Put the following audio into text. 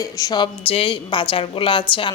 সব যেই বাজারগুলো আছে।